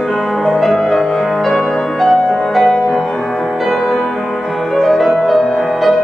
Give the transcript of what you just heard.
(no speech)